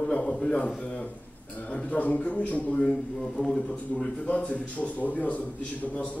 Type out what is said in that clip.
Апелянт арбітражному керуючому, коли він проводив процедуру ліквідації від 6.11.2015.